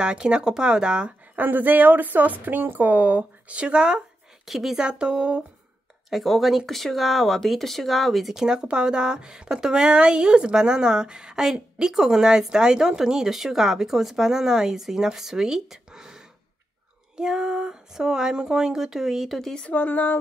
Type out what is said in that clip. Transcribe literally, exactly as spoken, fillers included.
Kinako powder, and they also sprinkle sugar, kibizato, like organic sugar or beet sugar with kinako powder. But when I use banana, I recognized I don't need sugar because banana is enough sweet. Yeah, so I'm going to eat this one now.